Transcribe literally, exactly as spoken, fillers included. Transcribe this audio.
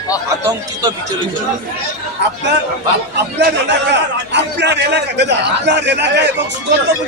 আতঙ্কিত, বিচলিত। আপনার আপনার এলাকা আপনার এলাকা দাদা, আপনার এলাকা এবং সুকান্ত।